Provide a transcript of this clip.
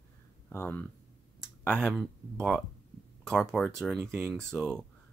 I haven't bought car parts or anything, so.